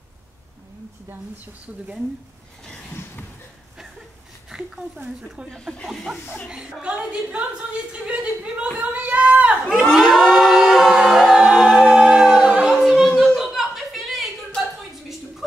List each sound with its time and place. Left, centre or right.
4.5 s a woman's voice: centre
6.5 s a woman's voice: centre
9.7 s choir: centre
12.7 s music: centre
13.4 s a sound: centre